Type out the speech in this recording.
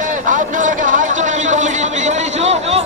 আপোনালোকে হাতজন আমি কমিটিত বিচাৰিছো।